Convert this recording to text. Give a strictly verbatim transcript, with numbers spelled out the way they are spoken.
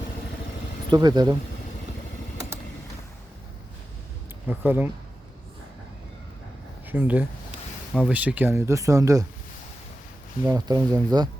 Stop edelim. Bakalım. Şimdi mavi ışık yanıyordu. Söndü. Şimdi anahtarımız yanımıza.